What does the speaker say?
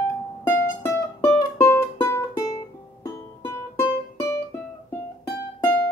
(no speech)